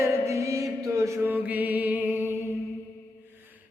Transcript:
দীপ্ত সঙ্গীন।